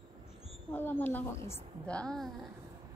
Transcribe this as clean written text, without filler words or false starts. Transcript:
Wala man akong isda.